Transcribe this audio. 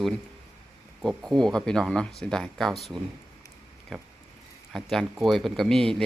0กบคู่ครับพี่น้องเนาะเสียดาย90ครับ อาจารย์โกยเพิ่นก็มีเล